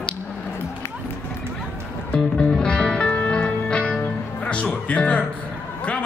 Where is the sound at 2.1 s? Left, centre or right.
Left.